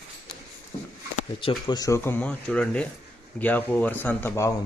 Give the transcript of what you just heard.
HF శోకము చూడండి, gap వరుస అంతా బాగుంది.